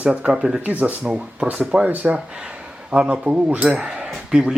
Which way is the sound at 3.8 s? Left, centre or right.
Centre.